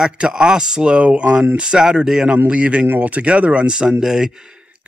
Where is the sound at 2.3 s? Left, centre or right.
Right; by 4.3 s centre.